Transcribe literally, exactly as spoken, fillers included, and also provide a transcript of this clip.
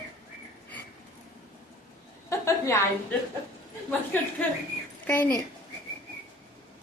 मी ऐकलं, मला कट कर. काही नाही.